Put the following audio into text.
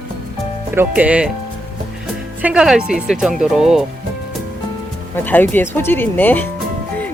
그렇게 생각할 수 있을 정도로 다육이에 소질이 있네.